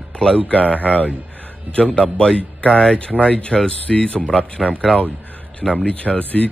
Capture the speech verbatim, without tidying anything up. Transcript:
ផ្លូវការហើយ។ អញ្ចឹងដើម្បីកែច្នៃ Chelsea សម្រាប់ឆ្នាំក្រោយ ឆ្នាំនេះ Chelsea